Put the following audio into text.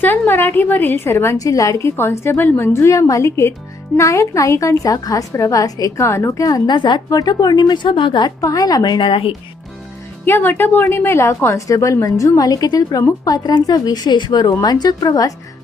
सन मराठीवरील सर्वांची लाडकी कॉन्स्टेबल मंजू या मालिकेत नायक नायिकांचा खास प्रवास एका अनोख्या अंदाजात वटपौर्णिमेच्या भागात पाहायला मिळणार आहे. या वटपौर्णिमेला कॉन्स्टेबल मंजू मालिकेतील प्रमुख पात्रांचा विशेष व रोमांचक प्रवास.